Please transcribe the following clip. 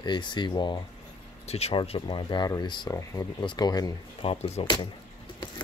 AC wall to charge up my batteries. So let's go ahead and pop this open.